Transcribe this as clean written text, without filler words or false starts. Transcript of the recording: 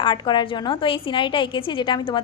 Art করার জন্য। তো এই সিনারিটা এঁকেছি, যেটা আমি তোমাদের।